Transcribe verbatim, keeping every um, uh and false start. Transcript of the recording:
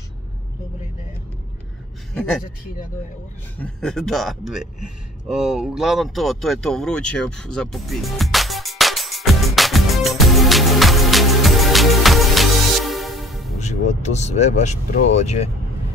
Dobra ideja. I uzet hiljadu eura. Da, dve. O, uglavnom to, to je to vruće pf, za popit. U životu sve baš prođe.